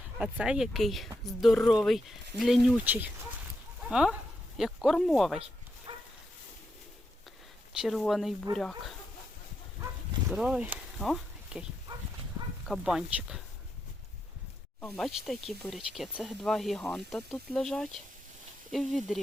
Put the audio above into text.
А це який здоровий, длиннючий. А? Як кормовий. Червоний буряк. Здоровий. О, який кабанчик. О, бачите, які бурячки? Це два гіганта тут лежать. І в відрі.